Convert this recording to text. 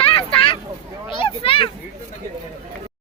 Fast, Dad. Are you fast?